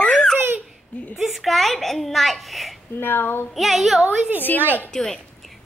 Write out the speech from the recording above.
Always say subscribe and like. No. Yeah, you always say like. See, look, do it.